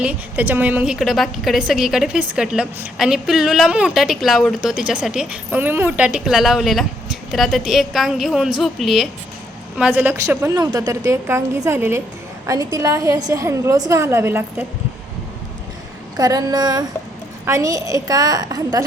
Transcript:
त्याच्यामुळे मग इकडं बाकीकडे सगळीकडे फिसकटलं. आणि पिल्लूला मोठा टिकला आवडतो, तिच्यासाठी मग मी मोठा टिकला लावलेला. तर आता ती एकांगी होऊन झोपली आहे. माझं लक्ष पण नव्हतं, तर ते एकांगी झालेले. आणि तिला हे असे हँडग्लोव्ज घालावे लागतात, कारण आणि एका हाताला.